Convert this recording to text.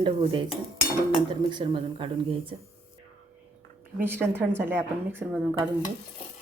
थंड होऊ द्यायचं, मग नंतर मिक्सरमधून काढून घ्यायचं. मिश्रण थंड झाले, आपण मिक्सरमधून काढून घेऊ.